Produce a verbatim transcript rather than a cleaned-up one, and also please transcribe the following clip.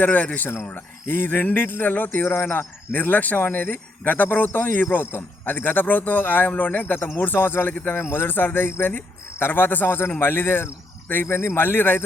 Reservoir విషయంలో కూడా ఈ రెండిట్లలో తీవ్రమైన నిర్లక్ష్యం అనేది గత ప్రభుత్వం, ఈ ప్రభుత్వం. అది గత ప్రభుత్వం హయాంలోనే గత మూడు సంవత్సరాల క్రితమే మొదటిసారి తెగిపోయింది. తర్వాత సంవత్సరానికి మళ్ళీ తెగిపోయింది. మళ్ళీ రైతు.